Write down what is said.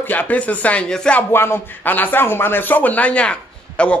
Akuapem sesan yɛ sɛ aboa no anaasɛ ahoma no ɛsɔ wo nan a ɛwɔ.